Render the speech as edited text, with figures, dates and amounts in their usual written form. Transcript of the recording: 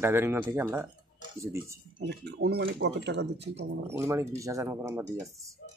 Driver union থেকে আমরা কিছু দিচ্ছি। আচ্ছা, অনুমানিক কত টাকা দিচ্ছেন তখন? অনুমানিক 20,000 মতন আমরা দিয়ে আসছি।